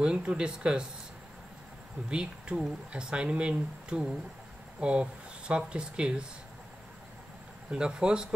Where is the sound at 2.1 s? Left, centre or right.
Centre.